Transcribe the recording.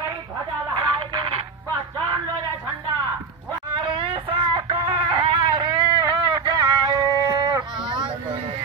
ध्वजा लहराएगी, पहचान लो यह झंडा। शाकाहारी हो जाओ।